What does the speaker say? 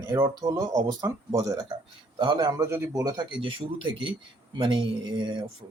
এর অর্থ হলো অবস্থান বজায় রাখা। তাহলে আমরা যদি বলে থাকি যে শুরু থেকেই মানে।